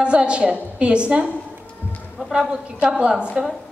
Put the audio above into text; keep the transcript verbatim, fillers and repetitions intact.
Казачья песня в обработке Капланского.